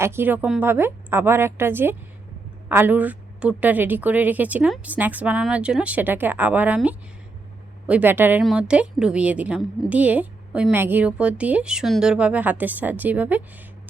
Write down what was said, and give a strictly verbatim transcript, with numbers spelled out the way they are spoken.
একই রকমভাবে আবার একটা যে আলুর পুরটা রেডি করে রেখেছিলাম স্ন্যাক্স বানানোর জন্য, সেটাকে আবার আমি ওই ব্যাটারের মধ্যে ডুবিয়ে দিলাম। দিয়ে ওই ম্যাগির ওপর দিয়ে সুন্দরভাবে হাতের সাহায্যে এইভাবে।